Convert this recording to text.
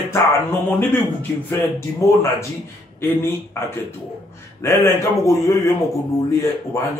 Ta nɔmɔ nibii wuji fɛɛ Dimona ji he ni akɛtoɔ. Lɛɛlɛŋ kɛ mɔ ko wie wiemɔ ko ni oleee lɛ, obaanyɛ.